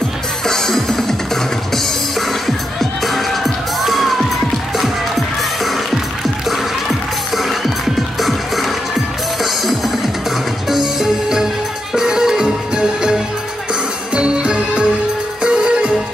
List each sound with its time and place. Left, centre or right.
0.5 s music: centre
7.3 s music: centre; by 15.9 s right